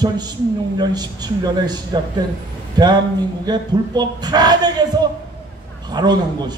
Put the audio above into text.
2016년 17년에 시작된 대한민국의 불법 탄핵에서 발언한 것입니다.